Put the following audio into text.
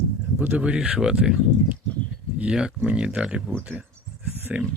Буду вирішувати, як мені далі бути з цим.